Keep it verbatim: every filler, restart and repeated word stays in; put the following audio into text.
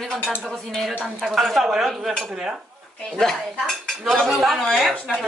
Con tanto cocinero, tanta cocinera. Ah, no está bueno, ¿tú eres cocinera? ¿Qué es esa? No, no está bueno, ¿eh?